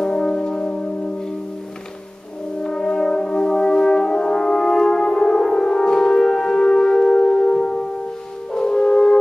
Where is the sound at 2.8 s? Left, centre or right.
Left.